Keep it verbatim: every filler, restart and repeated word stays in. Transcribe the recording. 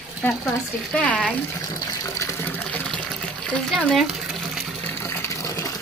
That plastic bag is down there.